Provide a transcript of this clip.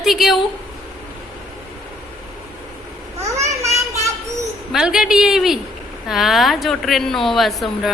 નથી કેવું? માલગાડી આવી. હા, જો ટ્રેનનો અવાજ સંભળાણો.